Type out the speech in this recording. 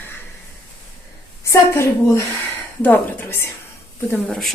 Все перебули. Добре, друзі, будемо вирушати.